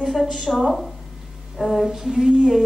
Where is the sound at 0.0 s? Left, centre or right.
Centre.